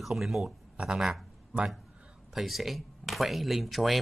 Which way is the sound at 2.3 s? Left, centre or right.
Centre.